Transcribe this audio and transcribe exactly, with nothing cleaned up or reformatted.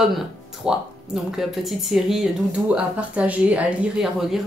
Tome trois. Donc petite série doudou à partager, à lire et à relire.